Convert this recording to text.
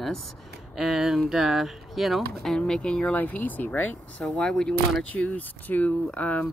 And, you know, and making your life easy, right? So why would you want to choose to